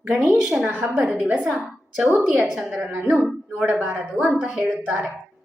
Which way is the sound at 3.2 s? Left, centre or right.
Centre.